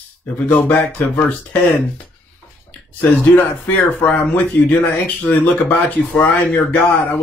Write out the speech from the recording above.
If we go back to verse 10, it says, "Do not fear, for I am with you. Do not anxiously look about you, for I am your God. I